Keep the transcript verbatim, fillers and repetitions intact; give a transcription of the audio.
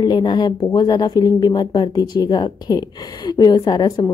लेना है, बहुत ज़्यादा फीलिंग भी मत भर दीजिएगा कि वो सारा समोसा।